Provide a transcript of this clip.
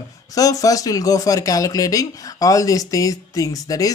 So first we'll go for calculating all these three things, that is